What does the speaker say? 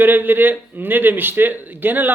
Görevleri ne demişti? Genel